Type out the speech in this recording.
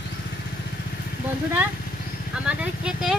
বন্ধুরা, আমাদের খেতে।